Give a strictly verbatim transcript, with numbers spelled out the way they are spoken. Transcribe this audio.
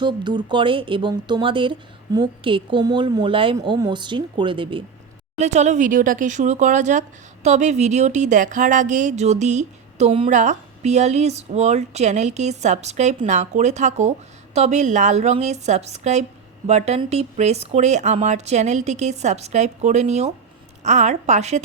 দূর করে এবং তোমাদের মুখকে কোমল, মোলায়েম ও মসৃণ করে দেবে। তাহলে চলো ভিডিওটাকে শুরু করা যাক। তবে ভিডিওটি দেখার আগে যদি তোমরা পিয়ালিস ওয়ার্ল্ড চ্যানেলকে সাবস্ক্রাইব না করে থাকো, তবে লাল রঙের সাবস্ক্রাইব বাটনটি প্রেস করে আমার চ্যানেলটিকে সাবস্ক্রাইব করে নিও আর পাশে।